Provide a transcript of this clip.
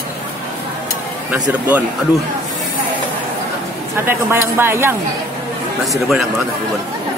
Nasi rebon, aduh. Sampai kebayang-bayang. Nasi rebon enak banget, nasi rebon.